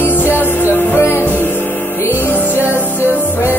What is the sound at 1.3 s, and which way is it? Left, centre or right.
Music, left.